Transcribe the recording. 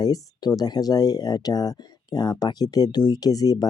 তো দেখা যায় এটা পাখিতে 2 কেজি বা।